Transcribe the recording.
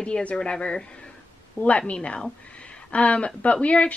Ideas or whatever, let me know. But we are actually